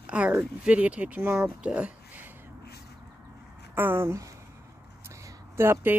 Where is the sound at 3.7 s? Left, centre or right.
Right.